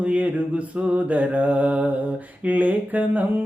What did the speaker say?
ఎరుగు సోదరా, లేఖనం.